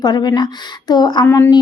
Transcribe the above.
পারবে না। তো আমার।